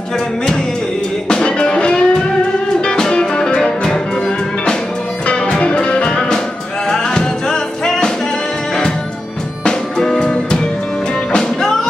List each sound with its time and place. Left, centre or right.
1.3 s music: centre
5.2 s music: left
9.7 s music: centre